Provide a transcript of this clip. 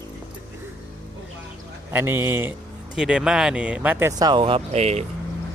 อันนี้ที่ได้มานี่มาแต่เช้าครับ